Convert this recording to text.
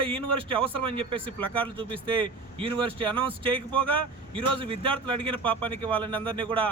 University అవసరం అని చెప్పేసి ప్లకార్డులు చూపిస్తే యూనివర్సిటీ అనౌన్స్ చేయకపోగా ఈరోజు విద్యార్థులు అడిగిన పాపానికి వాళ్ళని అందరినీ కూడా.